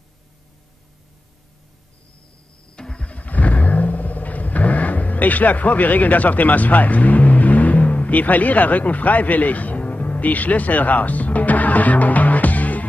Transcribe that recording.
Ich schlage vor, wir regeln das auf dem Asphalt. Die Verlierer rücken freiwillig die Schlüssel raus.